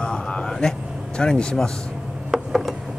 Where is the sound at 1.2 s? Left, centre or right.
Centre.